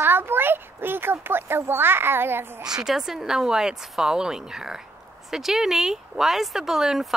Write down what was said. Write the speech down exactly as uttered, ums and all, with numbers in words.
Probably we could put the water out of that. She doesn't know why it's following her. So Junie, why is the balloon following?